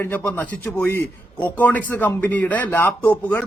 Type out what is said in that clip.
കഴിഞ്ഞപ്പോൾ നശിച്ചുപോയി. കൊക്കോണിക്സ് കമ്പനിയുടെ ലാപ്ടോപ്പുകൾ.